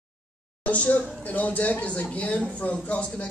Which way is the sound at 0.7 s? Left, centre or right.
Left.